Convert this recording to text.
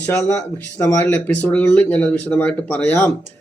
ഇൻഷാ അല്ലാഹ് വിശദമായുള്ള എപ്പിസോഡുകളിൽ ഞാനത് വിശദമായിട്ട് പറയാം.